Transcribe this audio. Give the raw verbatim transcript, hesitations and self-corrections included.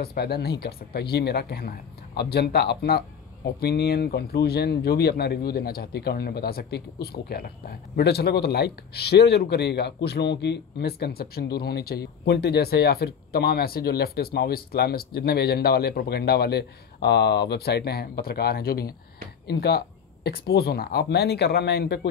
पैदा नहीं कर सकता, ये मेरा कहना है। अब जनता अपना ओपिनियन, कंक्लूजन, जो भी अपना रिव्यू देना चाहती है कमेंट में बता सकती है कि उसको क्या लगता है। वीडियो अच्छा लगा तो लाइक शेयर जरूर करिएगा। कुछ लोगों की मिसकंसेप्शन दूर होनी चाहिए। क्विंट जैसे या फिर तमाम ऐसे जो लेफ्टिस्ट, माओइस्ट, इस्लामिस्ट, जितने भी एजेंडा वाले, प्रोपेगेंडा वाले वेबसाइटें हैं, पत्रकार हैं, जो भी हैं, इनका एक्सपोज होना। आप मैं नहीं कर रहा, मैं इन पर कुछ।